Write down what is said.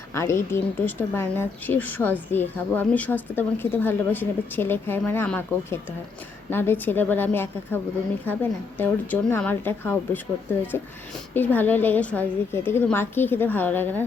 আর এই ডিম টোস্টটা বানাচ্ছি সস দিয়ে খাবো। আমি সসটা তেমন খেতে ভালোবাসি না, এবার ছেলে খায় মানে আমাকেও খেতে হয়, নাহলে ছেলে বলে আমি একা খাবো তুমি খাবে না, তাই ওর জন্য আমার এটা খাওয়া অভ্যেস করতে হয়েছে। বেশ ভালো লাগে সস দিয়ে খেতে, কিন্তু মাখিয়ে খেতে ভালো লাগে না।